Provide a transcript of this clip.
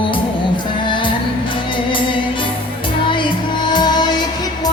แฟนเพลงไม่เคยคิดว่า